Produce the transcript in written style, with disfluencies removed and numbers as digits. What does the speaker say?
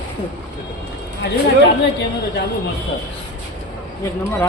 આજે ચાલુ કેમેરો ચાલુ, મસ્ત એક નંબર.